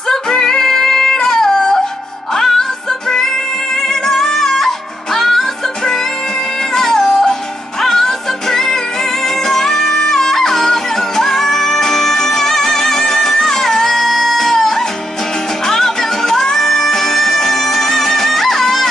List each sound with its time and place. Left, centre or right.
0.1 s music: centre
3.9 s music: centre